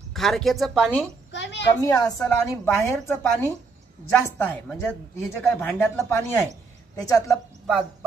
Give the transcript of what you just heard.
खारकेचं पाणी कमी असेल आणि बाहेरचं पाणी जास्त आहे. म्हणजे हे जे काही भांड्यातलं पाणी आहे त्याच्यातलं.